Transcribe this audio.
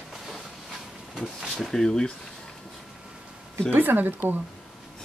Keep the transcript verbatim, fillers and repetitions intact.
Ось такий лист. Підписано від кого?